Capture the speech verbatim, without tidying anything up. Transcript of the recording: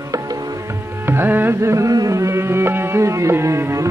ऐ जिंदगी।